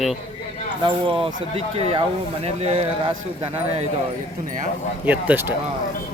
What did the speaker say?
ನಾವು ಸದ್ಯಕ್ಕೆ ಯಾವ ಮನೆಯಲ್ಲಿ ರಾಸು ದನನೇ ಇದು ಎತ್ತುನೆಯ. ಎತ್ತಷ್ಟೇ.